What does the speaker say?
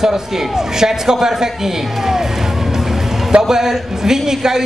Všecko perfektní. To bude vynikající.